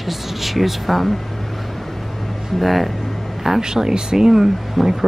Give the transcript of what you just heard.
Just to choose from that actually seem like